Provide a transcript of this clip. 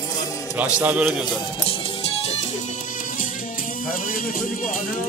Raşit abi öyle diyor zaten. Çocuk.